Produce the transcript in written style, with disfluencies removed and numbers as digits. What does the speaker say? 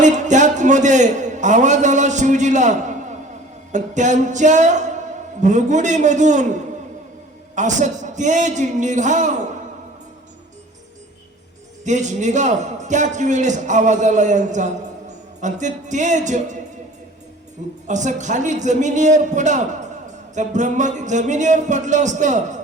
आणि त्याच मध्ये आवाज आला शिवजीला आणि त्यांच्या भृगुडीमधून असं तेज निघाव, तेज निघाव. त्याच वेळेस आवाज आला यांचा आणि ते तेज असं खाली जमिनीवर पडा, तर ब्रह्मा जमिनीवर पडलं असतं.